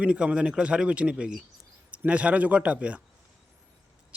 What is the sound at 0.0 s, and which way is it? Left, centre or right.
Speech, centre.